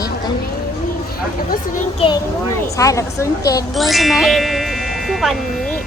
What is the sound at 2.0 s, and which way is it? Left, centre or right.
Speech, centre.